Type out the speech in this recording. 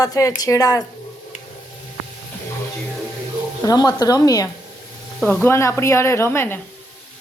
સાથે છેડા રમત રમીએ તો ભગવાન આપણી હારે રમે ને.